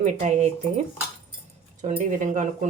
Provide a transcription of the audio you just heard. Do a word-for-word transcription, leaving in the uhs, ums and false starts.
మిఠాయి అయితే. చూడండి, ఈ విధంగా అనుకు.